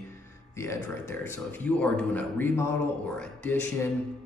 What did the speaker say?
The edge right there. So if you are doing a remodel or addition,